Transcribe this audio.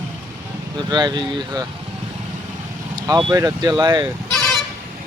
તો ટ્રાફિક છે. હા ભાઈ, અત્યારે લાય.